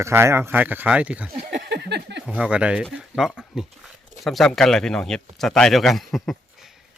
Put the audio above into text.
ขายเอาขายก็ขายที่ครับ ของเฮาก็ได้เนาะนี่ ซ้ำๆกันแหละพี่น้องเฮ็ดสไตล์เดียวกัน